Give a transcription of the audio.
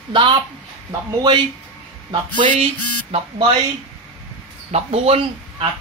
10 11 12 13 14អា។